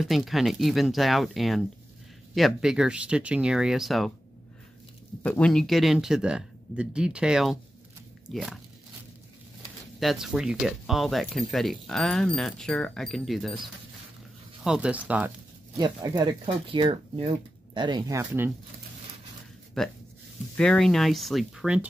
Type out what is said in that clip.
Everything kind of evens out and you have bigger stitching area. So, but when you get into the detail, yeah, that's where you get all that confetti. I'm not sure I can do this. Hold this thought. Yep, I got a Coke here. Nope, that ain't happening. But very nicely printed.